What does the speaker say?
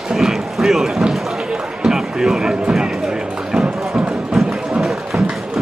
Priori. Ah, Priori lo chiamano, via.